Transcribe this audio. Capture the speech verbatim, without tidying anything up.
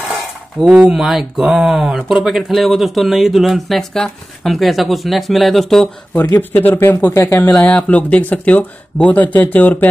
O my God, पूरा packet खाली होगा दोस्तों नई दुल्हन स्नैक्स का। हमको ऐसा कुछ स्नैक्स मिला है दोस्तों। और गिफ्ट के तौर पे हमको क्या क्या मिला है आप लोग देख सकते हो। बहुत अच्छे अच्छे और प्यारे।